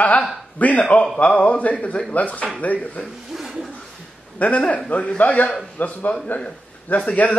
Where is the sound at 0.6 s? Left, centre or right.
Left.